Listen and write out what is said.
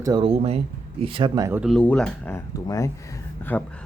จะรู้ไหมอีกชาติไหนเขาจะรู้ล่ะถูกไหมนะครับ